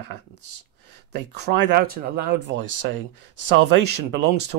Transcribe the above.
Hands. They cried out in a loud voice, saying, "Salvation belongs to